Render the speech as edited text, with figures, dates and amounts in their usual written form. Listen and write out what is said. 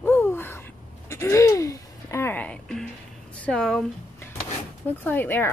Woo. Alright, so looks like there